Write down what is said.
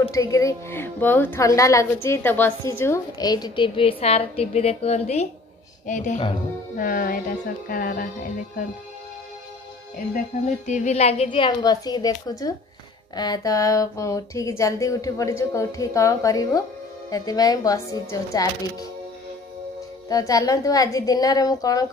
ଉଠିକିରି ବହୁତ ଥଣ୍ଡା ଲାଗୁଛି, ତ ବସିଛୁ ଏଇଠି। TV, sir TV ଦେଖୁଛନ୍ତି ଏଇଠି। ହଁ, ଏଇଟା ସକାଳର। ଏ ଦେଖନ୍ତୁ, ଏ ଦେଖନ୍ତୁ, ଟିଭି ଲାଗିଛି, ଆମେ ବସିକି ଦେଖୁଛୁ। ତ ଉଠିକି ଜଲ୍ଦି ଉଠି ପଡ଼ିଛୁ, କୋଉଠି କ'ଣ କରିବୁ ସେଥିପାଇଁ ବସିଛୁ ଚା ପିଇକି। ତ ଚାଲନ୍ତୁ, ଆଜି ଦିନରେ ମୁଁ କ'ଣ।